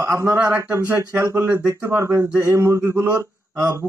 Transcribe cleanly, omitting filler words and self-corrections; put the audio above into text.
আপনারা আর একটা বিষয় খেয়াল করলে দেখতে পারবেন যে এই মুরগিগুলোর